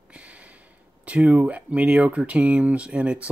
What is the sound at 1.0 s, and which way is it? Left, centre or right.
Speech, right.